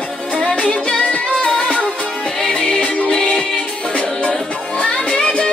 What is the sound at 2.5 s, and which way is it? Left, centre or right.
Music, left.